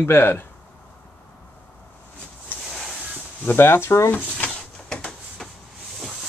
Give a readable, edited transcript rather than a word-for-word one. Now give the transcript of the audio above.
Bed. The bathroom.